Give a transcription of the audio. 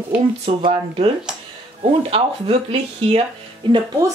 Umzuwandeln und auch wirklich hier in der